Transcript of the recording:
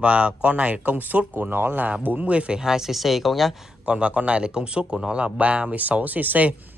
Và con này công suất của nó là 40,2 cc các bác nhá. Còn và con này là công suất của nó là 36 cc.